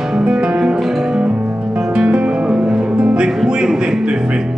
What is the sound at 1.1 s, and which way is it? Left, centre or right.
Music, right.